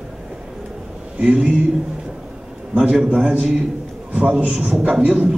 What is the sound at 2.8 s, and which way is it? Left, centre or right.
A man's voice, centre.